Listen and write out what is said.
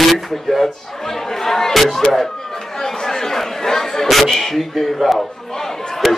She forgets is that what she gave out is